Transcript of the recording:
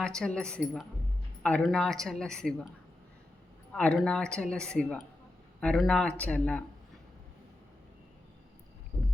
Arunachal Shiva, Arunachal Shiva, Arunachal Shiva, Arunachal.